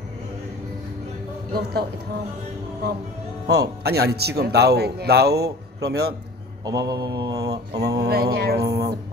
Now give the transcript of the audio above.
Go to at home. Home. 아니, 지금 now, now 그러면 어마어마어마어마 어마어마어마.